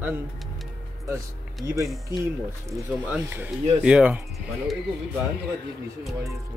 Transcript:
Aan as hier by die key mos, hoe is hom aansit. Yes. Ja. Maar nou ek wil weet waar toe gaan die ignition wire so.